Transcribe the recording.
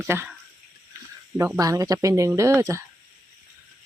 จ้ะ ดอกบานก็จะเป็นหนึ่งเด้อจ้ะ